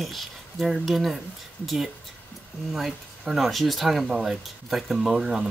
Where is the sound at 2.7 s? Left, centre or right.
Centre.